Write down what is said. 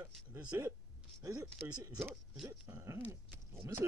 That's it. That's it. Are you see? Sure. Is it? All right. Don't miss it.